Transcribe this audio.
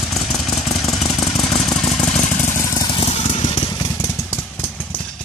(no speech)